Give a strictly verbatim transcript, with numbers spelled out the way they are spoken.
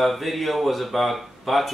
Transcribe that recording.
Video was about Batu.